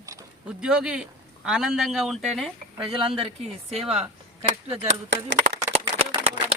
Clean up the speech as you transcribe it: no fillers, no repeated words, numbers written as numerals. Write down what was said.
ఉద్యోగి ఆనందంగా ఉంటేనే ప్రజలందరికీ సేవ కరెక్ట్గా జరుగుతుంది. ఉద్యోగం కూడా.